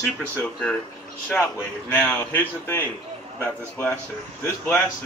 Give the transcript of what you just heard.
Super Soaker Shockwave. Now, here's the thing about this blaster. This blaster